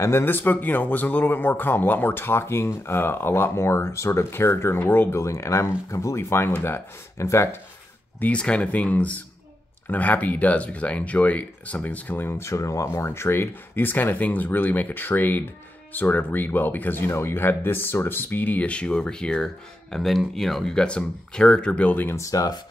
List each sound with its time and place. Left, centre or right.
0.0 s speech: left
5.2 s speech: left
8.2 s speech: centre
22.0 s speech: left